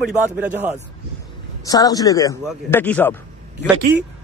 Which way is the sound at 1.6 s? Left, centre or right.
Centre.